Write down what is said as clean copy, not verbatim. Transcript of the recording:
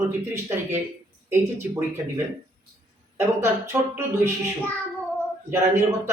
প্রতি 30 তারিখে এইচএসসি পরীক্ষা দিবেন এবং তার ছোট্ট দুই শিশু যারা নিরাপত্তা।